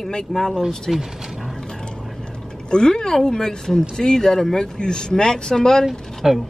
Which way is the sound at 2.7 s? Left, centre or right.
Left.